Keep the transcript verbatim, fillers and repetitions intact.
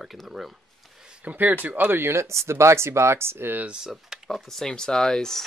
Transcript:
In the room. Compared to other units, the Boxee Box is about the same size.